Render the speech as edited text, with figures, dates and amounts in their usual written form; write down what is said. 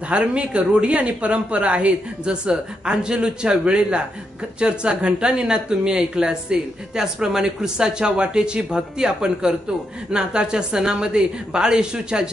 धार्मिक रूढी आणि परंपरा आहेत. जसं आंजेलूच्या वेळेला चर्चचा घंटानिनाद तुम्ही ऐकला असेल, त्याचप्रमाणे क्रुसाच्या वाटेची भक्ती आपण करतो. नाताळच्या सणामध्ये बाळ येशूच्या.